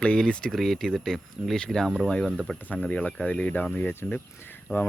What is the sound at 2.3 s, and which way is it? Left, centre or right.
Speech, centre.